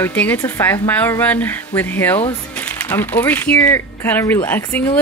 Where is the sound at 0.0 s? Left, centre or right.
Centre.